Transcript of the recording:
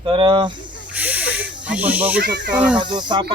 तर आपण बघू शकता, हा जो साप.